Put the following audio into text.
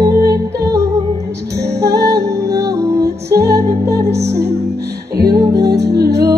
It goes. I know it's everybody's sin. You got to know.